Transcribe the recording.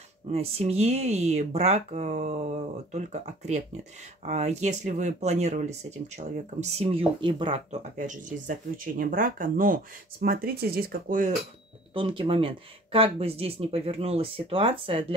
семьи, и брак только окрепнет. А если вы планировали с этим человеком семью и брак, то, опять же, здесь заключение брака. Но смотрите здесь какой тонкий момент. Как бы здесь ни повернулась ситуация, для